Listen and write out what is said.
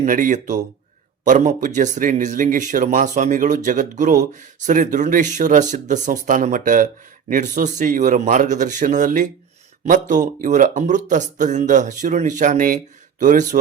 ನಡೆಯಿತು. ಪರಮಪೂಜ್ಯ ಶ್ರೀ ನಿಜಲಿಂಗೇಶ್ವರ ಮಹಾಸ್ವಾಮಿಗಳು, ಜಗದ್ಗುರು ಶ್ರೀ ದುರದುಂಡೇಶ್ವರ ಸಿದ್ಧ ಸಂಸ್ಥಾನ ಮಠ ನಿಡಸೋಸಿ ಇವರ ಮಾರ್ಗದರ್ಶನದಲ್ಲಿ ಮತ್ತು ಇವರ ಅಮೃತ ಹಸ್ತದಿಂದ ಹಸಿರು ನಿಶಾನೆ ತೋರಿಸುವ.